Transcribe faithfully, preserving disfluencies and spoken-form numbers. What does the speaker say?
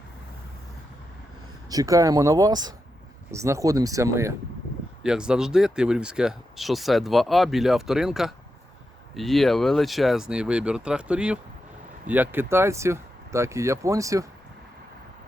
Чекаємо на вас. Знаходимося ми, як завжди, Тиврівське шосе два А біля авторинка. Є величезний вибір тракторів, як китайців, так і японців.